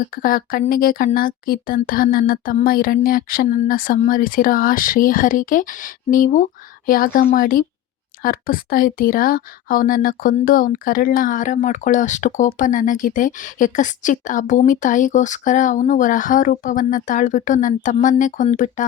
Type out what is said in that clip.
ಕಣ್ಣಿಗೆ ಕಣ್ಣಾಗಿದ್ದಂತಹ ನನ್ನ ತಮ್ಮ ಹಿರಣ್ಯಾಕ್ಷನನ್ನು ಸಂಹರಿಸಿರೋ ಆ ಶ್ರೀಹರಿಗೆ ನೀವು ಯಾಗ ಮಾಡಿ ಅರ್ಪಿಸ್ತಾ ಇದ್ದೀರಾ. ಅವನನ್ನು ಕೊಂದು ಅವನ ಕರುಳನ್ನ ಹಾರ ಮಾಡ್ಕೊಳ್ಳೋ ಅಷ್ಟು ಕೋಪ ನನಗಿದೆ. ಯಕಶ್ಚಿತ್ ಆ ಭೂಮಿ ತಾಯಿಗೋಸ್ಕರ ಅವನು ವರಾಹ ರೂಪವನ್ನು ತಾಳ್ಬಿಟ್ಟು ನನ್ನ ತಮ್ಮನ್ನೇ ಕೊಂದ್ಬಿಟ್ಟ.